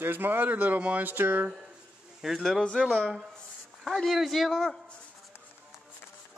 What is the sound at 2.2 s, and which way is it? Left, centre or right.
Speech, centre.